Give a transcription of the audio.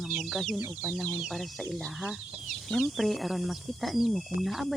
Nga mogahin og panahon para sa ilaha. Syempre aron makita nimo kung naa ba.